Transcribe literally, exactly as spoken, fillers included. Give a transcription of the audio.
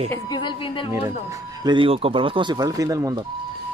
Es que es el fin del Miren, mundo. Le digo, compramos como si fuera el fin del mundo.